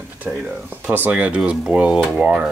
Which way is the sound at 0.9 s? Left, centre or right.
Right.